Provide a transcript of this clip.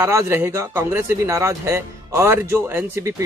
नाराज रहेगा, कांग्रेस से भी नाराज है और जो एनसीपी।